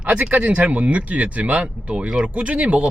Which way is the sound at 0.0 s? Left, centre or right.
Right.